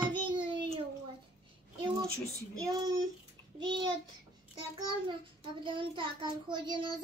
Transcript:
Ничего себе. И он видит таракана, а потом таракан ходит.